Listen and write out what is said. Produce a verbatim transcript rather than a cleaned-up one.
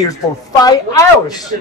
Here for five hours.